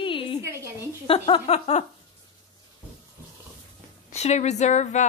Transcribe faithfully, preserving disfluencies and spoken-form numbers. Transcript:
It's gonna get interesting. Should I reserve? Uh,